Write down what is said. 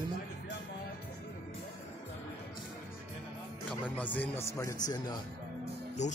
Kann man mal sehen, dass man jetzt hier in der